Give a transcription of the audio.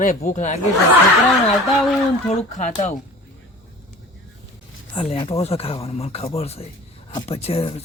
અરે ભૂખ લાગી છે, છોકરાઓને હાલતા આવું ને થોડુંક ખાતા આવું. આ લેટો છે ખાવાનું, મને ખબર છે. આ પછી.